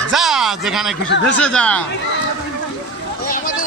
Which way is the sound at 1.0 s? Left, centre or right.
Left.